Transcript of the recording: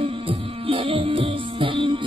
Tienes.